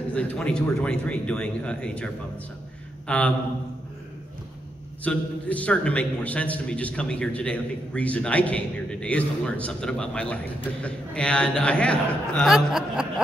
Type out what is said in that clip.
He's like 22 or 23 doing HR pub and stuff. So it's starting to make more sense to me just coming here today. The reason I came here today is to learn something about my life. And I have.